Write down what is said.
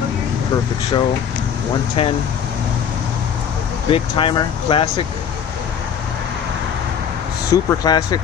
Perfect show. 110. Big timer, classic. Super classic.